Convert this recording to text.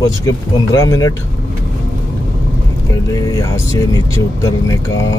बज के 15 मिनट। पहले यहाँ से नीचे उतरने का।